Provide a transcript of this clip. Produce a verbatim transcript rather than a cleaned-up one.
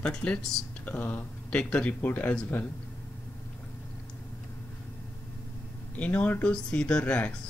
But let's uh, take the report as well. In order to see the racks,